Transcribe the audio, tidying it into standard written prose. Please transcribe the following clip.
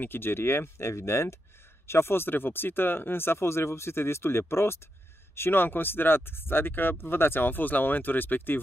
Chigerie, evident, și a fost revopsită, însă a fost revopsită destul de prost și nu am considerat, adică vă dați seama, am fost la momentul respectiv.